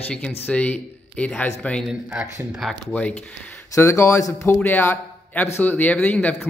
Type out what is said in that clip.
As you can see, it has been an action-packed week. So the guys have pulled out absolutely everything. They've